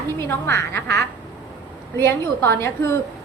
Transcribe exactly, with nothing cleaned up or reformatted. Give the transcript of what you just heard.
ที่มีน้องหมานะคะ เลี้ยงอยู่ตอนนี้คือ